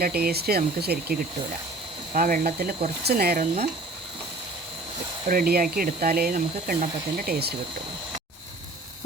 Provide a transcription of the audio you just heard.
Taste നമുക്ക് ശരിക്കും കിട്ടില്ല. അപ്പോൾ ആ വെള്ളത്തിൽ കുറച്ച് നേരം ഒന്ന് റെഡിയാക്കി എടുത്താലേ നമുക്ക് കിണ്ണപ്പത്തിന്റെ ടേസ്റ്റ് കിട്ടുള്ളൂ.